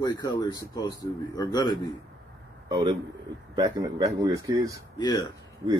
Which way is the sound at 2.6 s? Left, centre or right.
Centre.